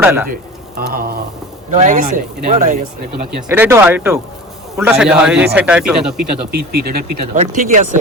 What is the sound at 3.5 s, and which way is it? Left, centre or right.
Speech, centre.